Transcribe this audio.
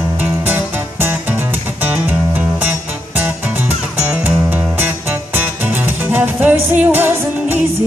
At first it wasn't easy.